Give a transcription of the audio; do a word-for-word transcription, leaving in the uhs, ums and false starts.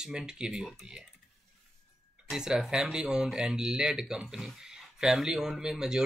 की भी होती है। तीसरा, family owned and led company. Family owned में मेजोरिटी।